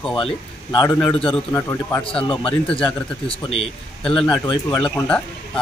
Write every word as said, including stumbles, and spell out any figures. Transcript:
కోవాలి. నాడు నేడు జరుగుతున్నటువంటి పాఠశాలలో మరింత జాగ్రత్త తీసుకొని పిల్లల్ని అటువైపు వెళ్లకుండా.